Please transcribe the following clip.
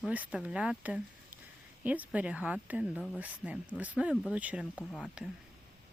Виставляти і зберігати до весни. Весною буду черенкувати.